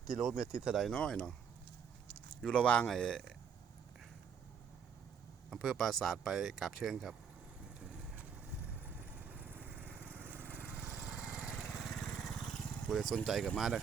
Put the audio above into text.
กิโลเมตรที่เท่าใดน้อยเนาะ อยู่ระหว่างไอ้ อำเภอปราสาทไปกาบเชิงครับ ผู้ใดสนใจก็มาได้